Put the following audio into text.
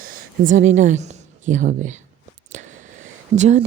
জানি না কি হবে। জানি।